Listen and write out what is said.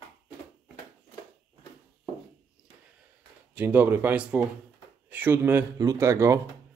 Dzień dobry Państwu. 7 lutego.